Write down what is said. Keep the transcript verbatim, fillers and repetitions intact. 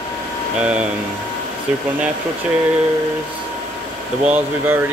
Um, supernatural chairs. The walls we've already.